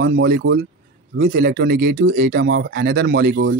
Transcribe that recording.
One molecule with electronegative atom of another molecule.